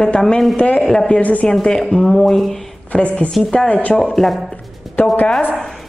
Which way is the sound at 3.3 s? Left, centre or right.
Centre.